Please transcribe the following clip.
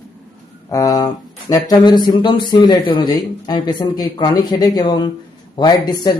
ন্যাট্রামের symptoms similarity অনুযায়ী আমি পেশেন্টকে ক্রনিক হেডেক এবং হোয়াইট ডিসচার্জ।